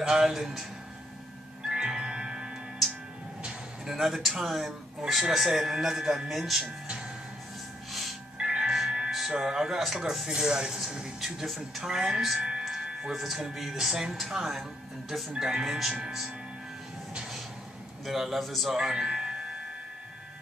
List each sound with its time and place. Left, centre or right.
0.0 s speech: centre
1.7 s music: centre
3.8 s speech: centre
8.4 s music: centre
8.6 s music: centre
9.4 s speech: centre
12.4 s music: centre
13.2 s speech: centre
18.0 s speech: centre
18.8 s speech: centre